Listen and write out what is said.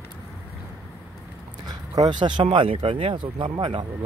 Кажется, что маленькая. Нет, тут нормально.